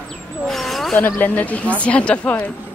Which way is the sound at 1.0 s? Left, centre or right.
Left.